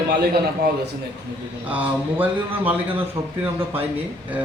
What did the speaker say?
মালিকানা পাওয়া গেছে না এখনো? মোবাইলের মালিকানা সবটির আমরা পাইনি।